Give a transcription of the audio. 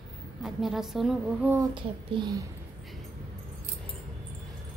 आज मेरा सोनू बहुत हैप्पी है।